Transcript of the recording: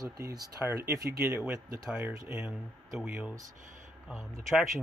With these tires, if you get it with the tires and the wheels, the traction.